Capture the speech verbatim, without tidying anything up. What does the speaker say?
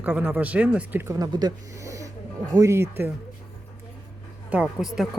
Яка вона важенна, скільки вона буде горіти. Так, ось така.